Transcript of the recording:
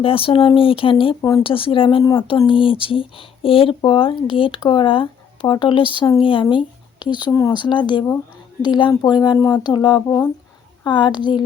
বেসন আমি এখানে 50 গ্রামের মতো নিয়েছি। এরপর গ্রেট করা পটলের সঙ্গে আমি কিছু মশলা দেব। দিলাম পরিমাণ মতো লবণ আর দিলাম।